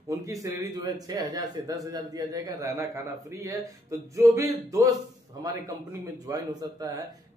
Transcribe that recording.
उनकी सैलरी जो है 6,000 से 10,000 दिया जाएगा, रहना खाना फ्री है। तो जो भी दोस्त हमारे कंपनी में ज्वाइन हो सकता है।